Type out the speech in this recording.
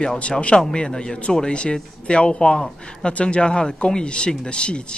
表桥上面呢，也做了一些雕花，那增加它的工艺性的细节。